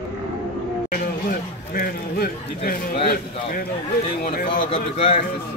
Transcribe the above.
He took the glasses off. He didn't want to fog up the glasses.